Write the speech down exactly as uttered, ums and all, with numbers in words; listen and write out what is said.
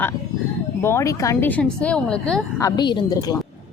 பாடி கண்டிஷன்ஸே உங்களுக்கு அப்படி இருந்திருக்கலாம்.